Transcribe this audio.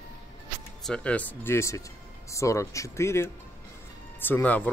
CS1044. Цена в